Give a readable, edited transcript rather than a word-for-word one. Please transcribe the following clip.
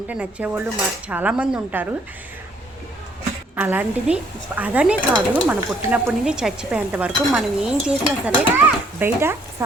నచ్చేవాళ్ళు చాలామంది ఉంటారు. అలాంటిది అదనే కాదు, మనం పుట్టినప్పటి నుంచి చచ్చిపోయేంత వరకు మనం ఏం చేసినా సరే బయట.